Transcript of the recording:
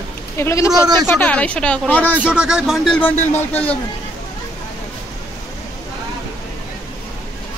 এগুলো কিন্তু প্রত্যেক কটা 250 টাকা করে। 250 টাকায় বান্ডিল বান্ডিল মাল পেয়ে যাবেন।